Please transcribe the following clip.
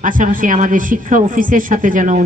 পাশাপাশি আমাদের শিক্ষা অফিসের সাথে যেন।